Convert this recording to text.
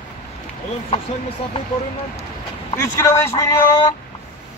Oğlum sosyal mesafeyi koruyun lan. 3 kilo 5 milyon.